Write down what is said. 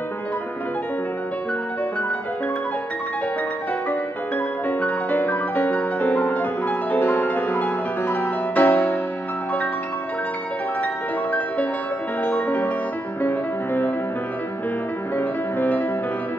(no speech)